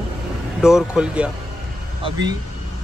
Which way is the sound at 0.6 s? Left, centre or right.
Centre.